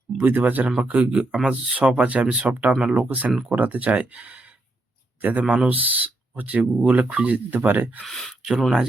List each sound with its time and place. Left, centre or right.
0.2 s speech: right
2.5 s speech: right
2.7 s speech: centre
3.0 s speech: right
7.6 s speech: right
8.0 s speech: centre